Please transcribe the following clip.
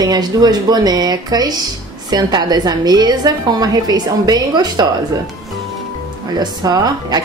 Tem as duas bonecas sentadas à mesa com uma refeição bem gostosa. Olha só,